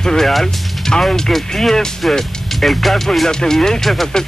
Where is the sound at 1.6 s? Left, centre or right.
Centre.